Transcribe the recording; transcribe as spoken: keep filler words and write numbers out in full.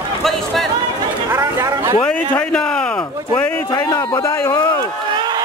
कोही छैन, कोही छैन, बधाई हो।